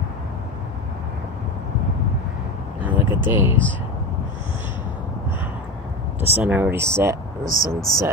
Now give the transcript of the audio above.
Now look at these. The sun already set. The sun set.